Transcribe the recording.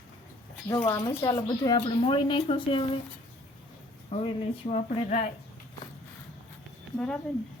જો આ મસાલો બધો આપણે મોળી નાખ્યો છે. હવે લઈશું આપણે રાઈ, બરાબર ને?